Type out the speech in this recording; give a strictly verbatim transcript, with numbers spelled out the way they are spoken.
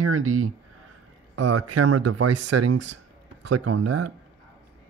Here in the uh, camera device settings, click on that.